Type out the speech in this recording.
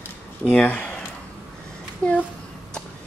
Yeah. Yeah.